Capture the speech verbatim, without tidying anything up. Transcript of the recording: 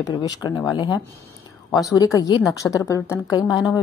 प्रवेश करने वाले हैं और सूर्य का ये नक्षत्र परिवर्तन कई मायनों में।